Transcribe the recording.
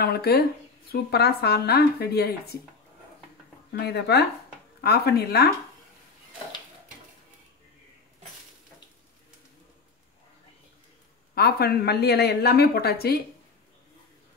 நம்மளுக்கு சூப்பராக சால்னா ரெடி ஆயிடுச்சு. நம்ம இதை இப்போ ஆஃப் பண்ணிடலாம். ஆஃப் பண்ணி மல்லி இலை எல்லாமே போட்டாச்சு.